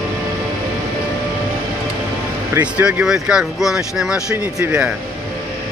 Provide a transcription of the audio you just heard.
Пристегивает, как в гоночной машине тебя.